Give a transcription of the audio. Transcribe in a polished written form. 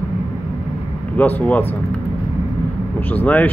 Туда суваться. Потому что знающие.